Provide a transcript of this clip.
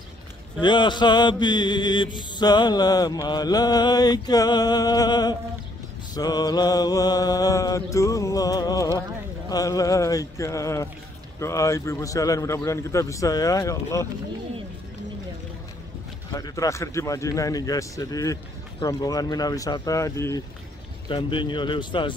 Ya Habib, salam alaika, salawatullah alaika. Doa ibu-ibu sekalian, mudah-mudahan kita bisa ya, ya Allah. Hari terakhir di Madinah ini guys, jadi rombongan Mina Wisata didampingi oleh Ustaz.